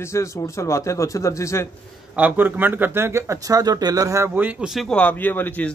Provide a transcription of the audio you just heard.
से सूट सिलवाते हैं तो अच्छे दर्जी से आपको रिकमेंड करते हैं कि अच्छा जो टेलर है वही उसी को आप ये वाली चीज़।